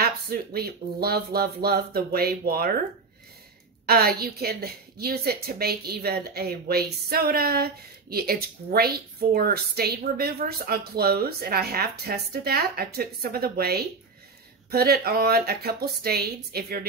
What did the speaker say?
Absolutely love, love, love the whey water. You can use it to make even a whey soda. It's great for stain removers on clothes, and I have tested that. I took some of the whey, put it on a couple stains. If you're